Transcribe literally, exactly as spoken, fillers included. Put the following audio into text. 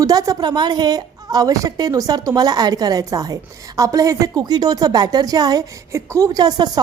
दुधाचं प्रमाण हे आवश्यकतेनुसार तुम्हाला ॲड करायचं आहे. आपलं हे जे कुकी डोचं बॅटर जे आहे, हे खूप जास्त.